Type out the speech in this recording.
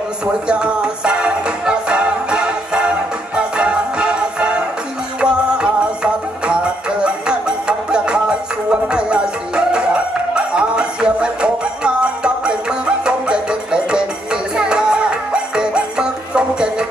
สวยจะอาสาอาสาอาสาอาสาอาสาชีวาอาสันหากเกินเงินพันจะขายสวนให้อาเซีย อาเซียไม่ผมงามดำเป็นเมืองสมใจนึกได้เป็นเมีย เป็นเมืองสมใจนึก